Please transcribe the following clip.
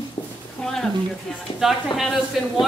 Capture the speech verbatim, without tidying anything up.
Come on up here, Hannah. Doctor Hannah's been